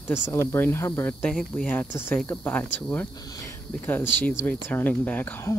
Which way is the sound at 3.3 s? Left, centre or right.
Left.